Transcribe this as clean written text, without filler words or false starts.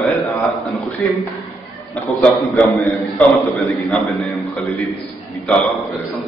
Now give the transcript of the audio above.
הנוכחים אנחנו הוספנו גם מספר מצבי נגינה, ביניהם חלילית, גיטרה.